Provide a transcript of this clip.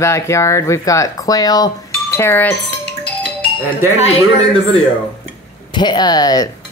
Backyard. We've got quail, carrots, and Danny ruining the video.